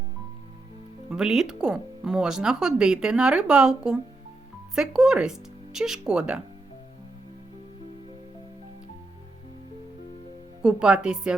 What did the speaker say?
Влітку можна ходити на рибалку. Це користь чи шкода? Купатися.